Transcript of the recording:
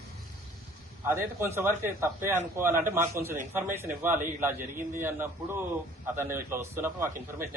అదైతే కొంచెం వరకు తప్పే అనుకోవాలంటే మాకు కొంచెం ఇన్ఫర్మేషన్ ఇవ్వాలి. ఇలా జరిగింది అన్నప్పుడు, అతను ఇట్లా వస్తున్నప్పుడు మాకు ఇన్ఫర్మేషన్.